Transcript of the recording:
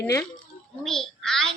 Me. I.